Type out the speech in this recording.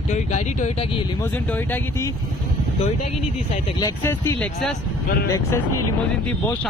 तो गाड़ी टोयोटा की, लिमोजिन टोयोटा की थी, टोयोटा की नहीं थी शायद तक, लेक्सस थी, लेक्सस की लिमोजिन थी। बहुत।